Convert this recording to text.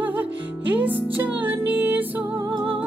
His journey's over.